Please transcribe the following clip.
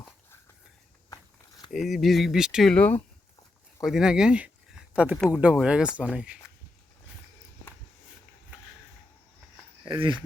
এই বৃষ্টি হইলো কয়দিন আগে, তাতে পুকুরটা ভরে গেছে অনেক। এই যে।